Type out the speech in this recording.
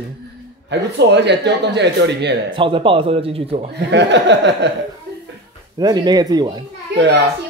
还不错，而且丢东西还丢里面嘞。吵着抱的时候就进去坐，你在里面可以自己玩。对啊。